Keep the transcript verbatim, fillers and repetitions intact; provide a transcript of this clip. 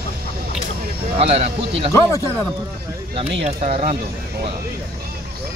A la gran puta y la ¿Cómo que la gran puta? La mía está agarrando. Joda.